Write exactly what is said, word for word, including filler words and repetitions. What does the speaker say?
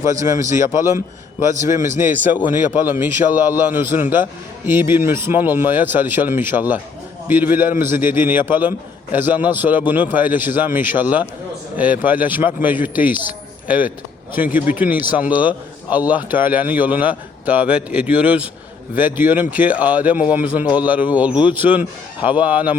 Vazifemizi yapalım. Vazifemiz neyse onu yapalım. İnşallah Allah'ın huzurunda iyi bir Müslüman olmaya çalışalım inşallah. Birbirlerimizin dediğini yapalım. Ezandan sonra bunu paylaşacağım inşallah. E, paylaşmak mecburiyetteyiz. Evet. Çünkü bütün insanlığı Allah Teala'nın yoluna davet ediyoruz. Ve diyorum ki Adem babamızın oğulları olduğu için Havva anamız